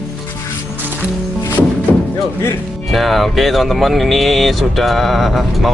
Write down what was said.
Yo, bir. Nah, oke teman-teman, ini sudah mau.